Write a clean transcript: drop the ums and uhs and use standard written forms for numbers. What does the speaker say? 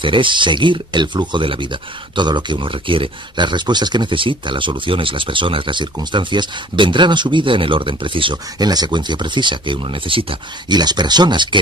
Es seguir el flujo de la vida. Todo lo que uno requiere, las respuestas que necesita, las soluciones, las personas, las circunstancias, vendrán a su vida en el orden preciso, en la secuencia precisa que uno necesita. Y las personas que